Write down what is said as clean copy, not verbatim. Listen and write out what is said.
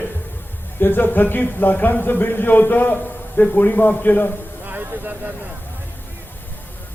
त्याचं थकीत लाखांचं बिल जे होतं ते कोणी माफ केलं?